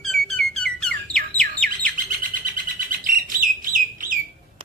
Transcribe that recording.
(no speech)